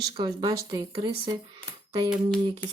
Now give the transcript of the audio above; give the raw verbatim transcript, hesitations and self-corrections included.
Ось бачите, і криси таємні якісь.